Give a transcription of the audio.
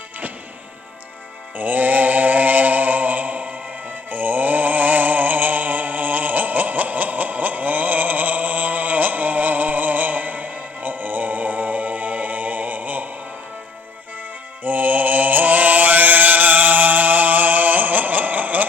โอ้ โอ้ โอ้